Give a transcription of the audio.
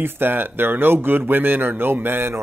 That there are no good women or no men or